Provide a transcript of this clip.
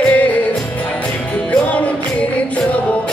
I think we're gonna get in trouble.